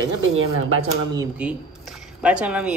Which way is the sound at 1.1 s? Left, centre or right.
Centre.